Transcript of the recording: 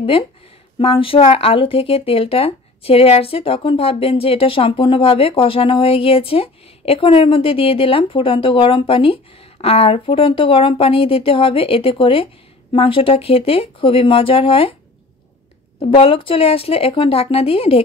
দেখবেন মাংস আর আলু থেকে তেলটা ছেড়ে আসছে, তখন ভাববেন যে এটা সম্পূর্ণভাবে কষানো হয়ে গিয়েছে। এখন এর মধ্যে দিয়ে দিলাম ফুটন্ত গরম পানি। আর ফুটন্ত গরম পানি দিতে হবে, এতে করে মাংসটা খেতে খুবই মজার হয়। বলক চলে আসলে এখন ঢাকনা দিয়ে ঢেকে।